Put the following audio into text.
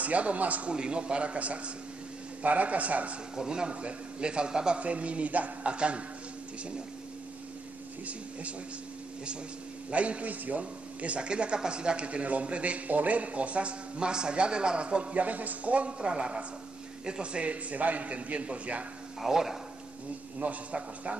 Masculino para casarse. Para casarse con una mujer le faltaba feminidad a Kant. Sí, señor. Sí, sí, eso es, eso es. La intuición, que es aquella capacidad que tiene el hombre de oler cosas más allá de la razón y a veces contra la razón. Esto se va entendiendo ya ahora. Nos está costando.